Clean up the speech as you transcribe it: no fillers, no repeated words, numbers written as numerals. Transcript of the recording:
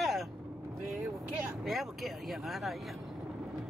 Pe ua kea. Pe ua kea, ia ngā rā ia.